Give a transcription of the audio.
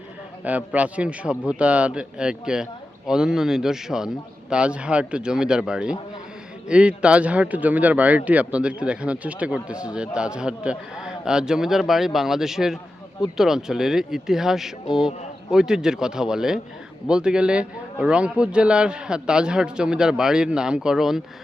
প্রাচীন সভ্যতার এক অনন্য নিদর্শন তাজহাট জমিদার বাড়ি। এই তাজহাট জমিদার বাড়িটি আপনাদেরকে দেখানোর চেষ্টা করতেছি যে তাজহাট জমিদার বাড়ি বাংলাদেশের উত্তরাঞ্চলের ইতিহাস ও ঐতিহ্যের কথা বলে। বলতে গেলে রংপুর জেলার তাজহাট জমিদার বাড়ির নামকরণ।